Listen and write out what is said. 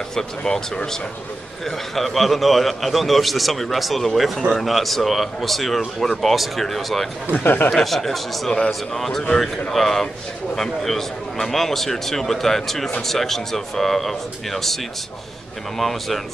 I flipped the ball to her. So yeah, I don't know. I don't know if somebody wrestled away from her or not. So we'll see what her ball security was like, if she still has it. On to very. My mom was here too, but I had two different sections of seats, and my mom was there in